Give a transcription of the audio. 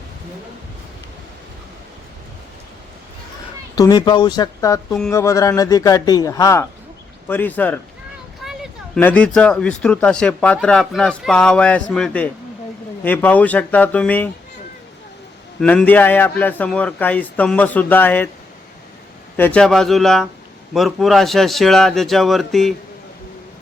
तुम्ही पाहू शकता तुंगभद्रा नदीकाठी हा परिसर, नदीचं विस्तृत असे पात्र आपणास पाहावयास मिळते. हे पाहू शकता तुम्ही, नंदी आहे आपल्या समोर, काही स्तंभ सुद्धा आहेत. त्याच्या बाजूला भरपूर अशा शिळा, त्याच्यावरती.